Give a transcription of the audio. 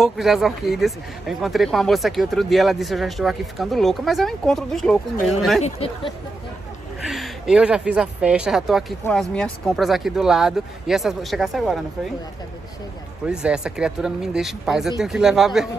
Loucos das orquídeas. Eu encontrei com uma moça aqui outro dia, ela disse: eu já estou aqui ficando louca, mas é o encontro dos loucos mesmo, né? Eu já fiz a festa, já tô aqui com as minhas compras aqui do lado. E essas... Chegasse agora, não foi? Foi, acabei de chegar. Pois é, essa criatura não me deixa em paz, eu tenho que levar...